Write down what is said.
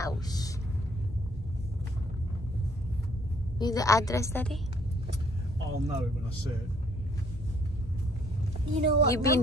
House. You the address, Daddy? I'll know it when I see it. You know what? You've been